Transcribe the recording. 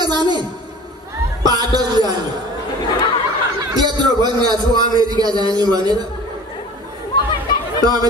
जाने? पाटन जाने। त्यत्रो भनिरहेको छु अमेरिका जाने भनेर। त।